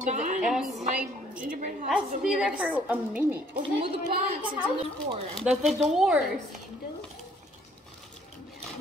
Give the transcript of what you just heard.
My gingerbread house is over Has to be there for a minute. Move the box. It's in the door. That's the doors.